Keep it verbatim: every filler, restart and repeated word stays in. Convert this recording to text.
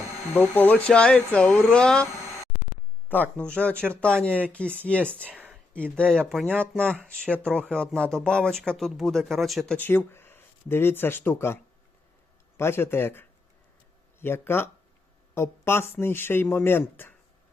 Ну, получається, ура! Так, ну вже очертання якісь є. Ідея понятна. Ще трохи одна добавочка тут буде. Коротше, точив. Дивіться, штука. Бачите як? Яка опаснейший момент.